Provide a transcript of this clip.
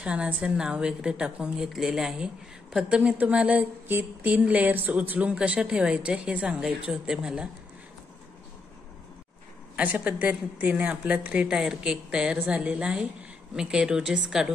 छान असे नाव वगैरे टाकून घेतलेले आहे. फक्त मी तुम्हाला की 3 लेयर्स उचलून कशा ठेवायचे हे सांगायचे होते मला. अशा पद्धतीने आपला 3 टायर केक तयार झालेला आहे. मी काही रोजेस काढून.